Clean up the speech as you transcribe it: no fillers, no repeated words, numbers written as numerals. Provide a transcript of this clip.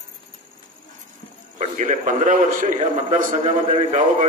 पण गेले 15 वर्ष ह्या मतदारसंघामध्ये आम्ही गावोगावी.